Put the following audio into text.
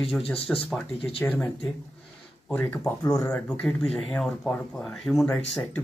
जो justice party के chairman थे और एक पॉपुलर एडवोकेट भी रहे हैं और human rights activist.